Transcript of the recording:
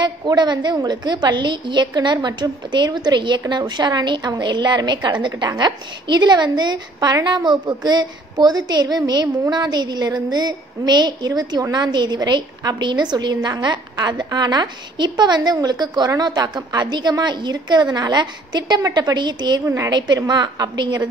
கூட வந்து உங்களுக்கு பள்ளி இயக்குனர் மற்றும் தேர்வுத்துறை இயக்குனர் உஷாராணி அவங்க எல்லாருமே கலந்துக்கிட்டாங்க. இதில் வந்து 12ஆம் வகுப்புக்கு பொது தேர்வு மே 3ஆம் தேதியிலிருந்து மே 21ஆம் தேதி வரை அப்படின்னு சொல்லியிருந்தாங்க. ஆனால் இப்போ வந்து உங்களுக்கு கொரோனா தாக்கம் அதிகமாக இருக்கிறதுனால திட்டமிட்டபடி தேர்வு நடைபெறுமா அப்படிங்கிறது.